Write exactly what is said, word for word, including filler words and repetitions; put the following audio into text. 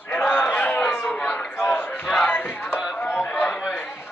Yeah, uh, by the way.